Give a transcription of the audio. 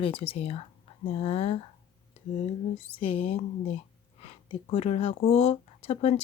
해주세요. 하나, 둘, 셋, 넷. 네 코를 하고 첫 번째.